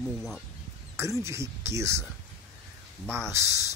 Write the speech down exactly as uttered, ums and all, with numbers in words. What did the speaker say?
Uma grande riqueza, mas